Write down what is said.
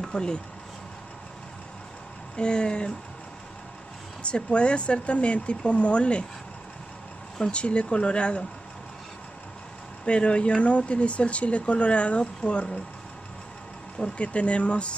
Ajonjolí. Se puede hacer también tipo mole con chile colorado, pero yo no utilizo el chile colorado porque tenemos.